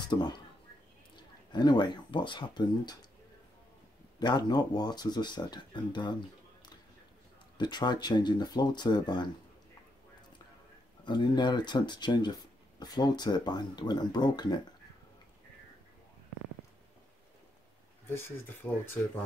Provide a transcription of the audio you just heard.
Customer. Anyway, what's happened, they had no water, as I said, and they tried changing the flow turbine, and in their attempt to change the flow turbine, they went and broken it. This is the flow turbine.